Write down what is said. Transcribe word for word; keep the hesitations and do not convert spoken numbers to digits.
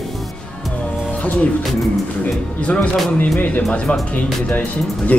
어, 사진이 붙어 있는 분들은 네, 이소룡 사부님의 이제 마지막 개인 제자이신 예.